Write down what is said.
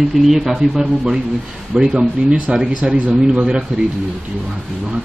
के लिए काफ़ी बार वो बड़ी बड़ी कंपनी ने सारी की सारी ज़मीन वगैरह खरीद ली होती है वहाँ की। वहाँ।